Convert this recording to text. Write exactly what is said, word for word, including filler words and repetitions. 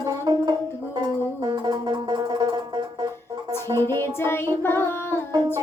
বন্ধু, ছেড়ে যাইবা।